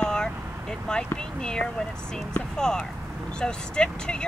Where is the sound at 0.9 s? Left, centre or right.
Centre.